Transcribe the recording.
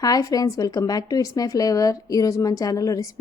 Hi friends, welcome back to It's My Flavour. ఈరోజు మన ఛానల్లో రెసిపీ.